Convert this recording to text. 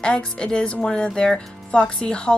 X. It is one of their Foxy